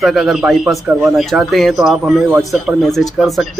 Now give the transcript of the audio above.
तक अगर बाईपास करवाना चाहते हैं तो आप हमें व्हाट्सएप पर मैसेज कर सकते।